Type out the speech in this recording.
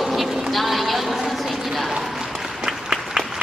김나연 선수입니다.